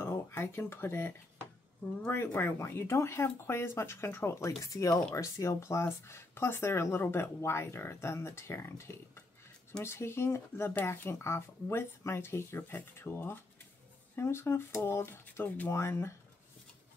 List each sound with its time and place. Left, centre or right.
0.4 s speech: left
15.7 s speech: left